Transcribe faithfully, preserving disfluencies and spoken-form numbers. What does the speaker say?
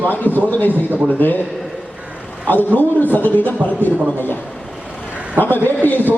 வாங்கி சோதனை செய்த பொழுது அது நூறு சதவீதம் பருத்தி இருக்கணும் ஐயா. நம்ம வேட்டியை.